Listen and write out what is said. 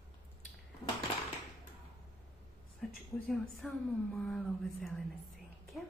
Znači, uzimam samo malo ove zelene senke.